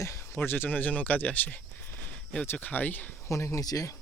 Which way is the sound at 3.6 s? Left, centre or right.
Left.